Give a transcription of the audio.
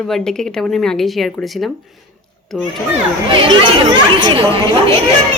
Birthday cake, এটা মানে আমি আগেই শেয়ার করেছিলাম। তো চলো। কি ছিল? কি ছিল?